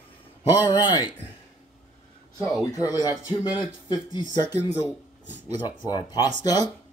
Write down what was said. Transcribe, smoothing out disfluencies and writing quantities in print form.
All right. So we currently have 2 minutes, 50 seconds for our pasta.